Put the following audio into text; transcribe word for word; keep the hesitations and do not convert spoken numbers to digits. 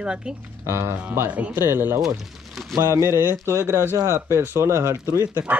Aquí. Ah, vaya, entréguele la bolsa. Vaya, mire, esto es gracias a personas altruistas que